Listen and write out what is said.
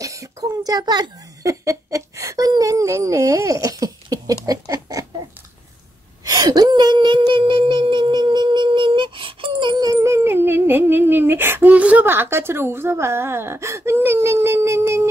콩자반. 은네네네. 은네네네네네네네네네네. 은네네네네네네네네. 웃어봐. 아까처럼 웃어봐. 은네네네네네네.